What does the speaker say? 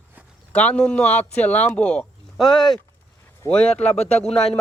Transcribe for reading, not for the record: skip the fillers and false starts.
કાનૂનનો હાથ છે લાંબો. એ હોય એટલા બધા ગુના.